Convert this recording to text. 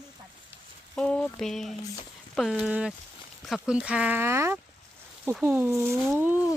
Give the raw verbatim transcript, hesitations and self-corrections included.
Open เปิด ขอบคุณครับโอ้โห